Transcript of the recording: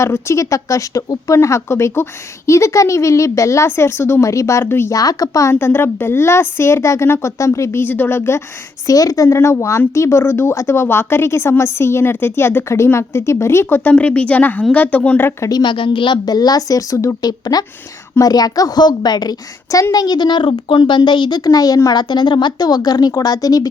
ರುಚಿಗೆ ತಕ್ಕಷ್ಟು ಉಪ್ಪನ್ನು ಹಾಕ್ಕೋಬೇಕು. ಇದಕ್ಕೆ ನೀವಿಲ್ಲಿ ಬೆಲ್ಲ ಸೇರಿಸೋದು ಮರಿಬಾರ್ದು. ಯಾಕಪ್ಪ ಅಂತಂದ್ರೆ ಬೆಲ್ಲ ಸೇರಿದಾಗನ ಕೊತ್ತಂಬರಿ ಬೀಜದೊಳಗೆ ಸೇರಿತಂದ್ರೆ ವಾಂತಿ ಬರೋದು ಅಥವಾ ವಾಕರಿಕೆ ಸಮಸ್ಯೆ ಏನಿರ್ತೈತಿ ಅದು ಕಡಿಮೆ ಆಗ್ತೈತಿ. ಬರೀ ಕೊತ್ತಂಬರಿ ಬೀಜನ ಹಂಗೆ ತೊಗೊಂಡ್ರೆ ಕಡಿಮೆ ಆಗಂಗಿಲ್ಲ. ಬೆಲ್ಲ ಸೇರಿಸೋದು ಟಿಪ್ಪನ್ನ ಮರ್ಯಾಕ ಹೋಗಬೇಡ್ರಿ. ಚಂದಂಗೆ ಇದನ್ನು ರುಬ್ಕೊಂಡು ಬಂದ ಇದಕ್ಕೆ ನಾ ಏನು ಮಾಡತ್ತೇನೆ ಅಂದ್ರೆ ಮತ್ತೆ ಒಗ್ಗರ್ಣೆ ಕೊಡತ್ತೀನಿ.